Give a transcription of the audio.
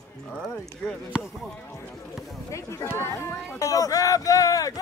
All right, good. Let's go. Come on. Thank you, guys. Oh, grab that!